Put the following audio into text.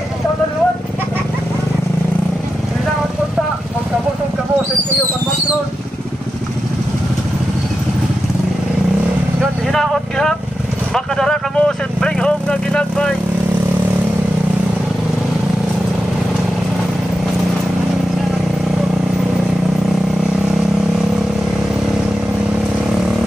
Ikaw na liwat. Hinaot kunta, magkabusog kamo sa iyo panmatron. Ngan hinaot gihap, makadara kamo sin bring home nga ginagmay.